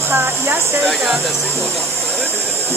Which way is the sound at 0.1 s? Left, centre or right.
Right.